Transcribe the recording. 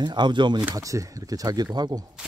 아버지 어머니 같이 이렇게 자기도 하고.